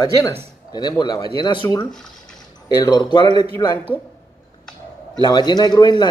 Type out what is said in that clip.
Ballenas. Tenemos la ballena azul, el rorcual aletiblanco, la ballena de Groenlandia.